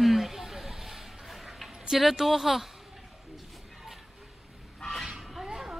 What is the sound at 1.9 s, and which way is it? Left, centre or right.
Speech, centre.